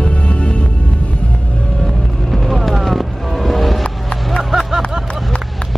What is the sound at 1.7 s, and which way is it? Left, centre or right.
Vehicle, centre.